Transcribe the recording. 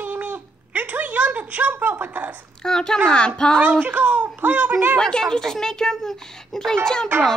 Amy. You're too young to jump rope with us. Oh, come on, Paul. Why don't you go play over there? Why can't you just make her play jump rope?